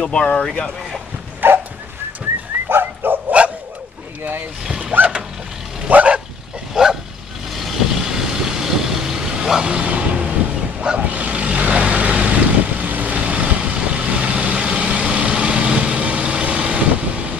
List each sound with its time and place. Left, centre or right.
0.0 s speech: left
0.5 s speech: centre
1.4 s dog: right
2.7 s dog: right
3.3 s dog: right
4.2 s speech: right
4.6 s a sound: centre
5.9 s bow-wow: right
6.7 s bow-wow: centre
7.5 s vehicle: centre
9.7 s music: right
11.0 s vehicle: right